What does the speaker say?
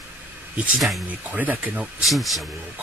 一代にこれだけの新車を。